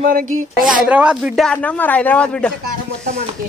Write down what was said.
మనకి హైదరాబాద్ బిడ్డ అన్నా, మరి హైదరాబాద్ బిడ్డ. కారం మొత్తం మనకి.